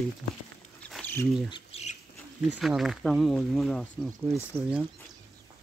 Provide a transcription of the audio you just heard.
Инҷа мисли ҳар вақта ҳам одимо дар остановка истодиянд.